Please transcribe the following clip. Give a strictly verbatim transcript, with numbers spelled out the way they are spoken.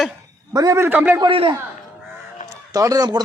ಬನ್ನಿ, bill complaint ಕೊಡಿ ಇಲ್ಲಿ. ತಾಳ್ರಿ, ನಮ್.